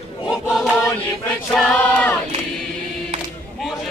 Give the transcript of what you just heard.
У полоні печалі.